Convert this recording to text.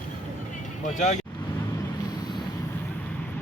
Bacağı.